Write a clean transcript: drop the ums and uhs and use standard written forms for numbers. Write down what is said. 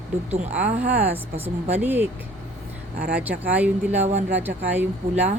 Dugtong Ahas, Pasumbalik, Radya Kayong Dilawan, Radya Kayong Pula.